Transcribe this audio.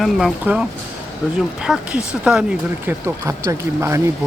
많고요. 요즘 파키스탄이 그렇게 또 갑자기 많이.